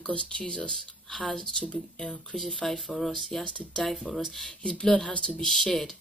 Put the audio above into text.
Because Jesus has to be crucified for us. He has to die for us. His blood has to be shed.